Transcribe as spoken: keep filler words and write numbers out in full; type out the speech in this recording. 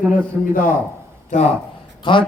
드렸습니다. 자, 가.